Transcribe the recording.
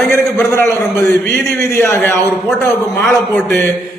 கலைஞருக்கு பிறந்த நாள் வரும்போது வீதி வீதியாக அவர் போட்டோவுக்கு மாலை போட்டு